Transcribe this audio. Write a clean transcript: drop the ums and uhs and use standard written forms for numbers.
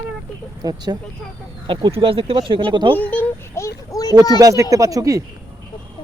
আচ্ছা, আর কচু গাছ দেখতে পাচ্ছ এখানে কোথাও? কচু গাছ দেখতে পাচ্ছ কি?